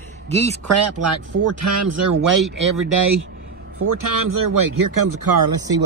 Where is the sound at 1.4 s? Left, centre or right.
Right.